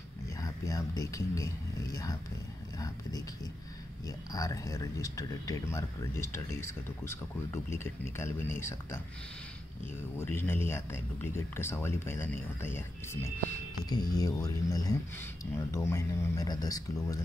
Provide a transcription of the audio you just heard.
यहाँ पे आप देखेंगे, यहाँ पे देखिए, ये आर है, registered, trademark registered है इसका, तो उसका कोई डुप्लीकेट निकाल भी नहीं सकता। ये ओरिजिनल ही आता है, डुप्लीकेट का सवाल ही पैदा नहीं होता है इसमें, ठीक है। ये ओरिजिनल है। 2 महीने में मेरा 10 किलो वज़न।